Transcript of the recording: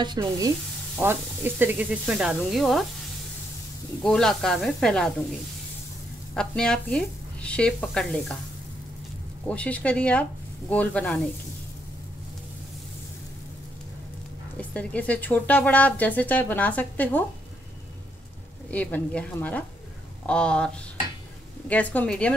लूँगी और इस तरीके से इसमें डालूंगी और गोल आकार में फैला दूंगी। अपने आप ये शेप पकड़ लेगा। कोशिश करिए आप गोल बनाने की। इस तरीके से छोटा बड़ा आप जैसे चाहे बना सकते हो। ये बन गया हमारा। और गैस को मीडियम।